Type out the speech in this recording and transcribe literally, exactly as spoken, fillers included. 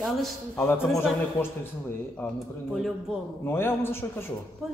Але ж не Але це може знаю, вони кошти взяли, а не при по-любому. Ну, я вам за що й кажу.